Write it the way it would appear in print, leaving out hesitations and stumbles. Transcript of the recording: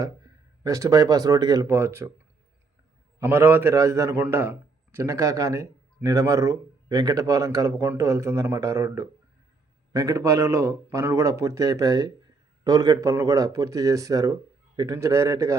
West bypass రోడ్డుకి వెళ్ళిపోవచ్చు. అమరావతి రాజధాని గుండా చిన్నకాకాని, నిడమర్రు, వెంకటపాలెం కలుపుకుంటూ వెళ్తుందన్నమాట ఆ రోడ్డు. వెంకటపాలెంలో పనులు కూడా పూర్తి అయిపోయాయి. టోల్గేట్ పనులు కూడా పూర్తి చేశారు. ఇటు నుంచి డైరెక్ట్గా.